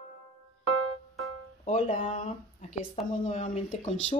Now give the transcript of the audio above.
Hola, aquí estamos nuevamente con Shu.